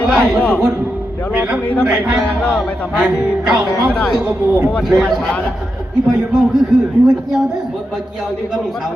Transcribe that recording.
ได้ คน เดี๋ยวรอพรุ่งนี้ถ้าไปแปลงก็ไปสัมภาษณ์ที่ เจ้าเมา ก็ได้ คือกมู เพราะวันนี้มาช้านะ อีพอหยุดเมาคือ กูบ่เกี่ยวเด้อ บ่เกี่ยวอยู่กับลูกสาว